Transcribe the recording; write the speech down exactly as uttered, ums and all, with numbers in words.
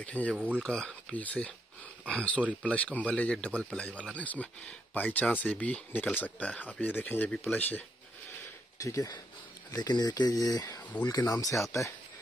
देखें ये वूल का पीस है, सॉरी प्लश कंबल है, ये डबल प्लाई वाला ना, इसमें बाई चांस ये भी निकल सकता है। आप ये देखें ये भी प्लश है, ठीक है, लेकिन ये कि ये वूल के नाम से आता है।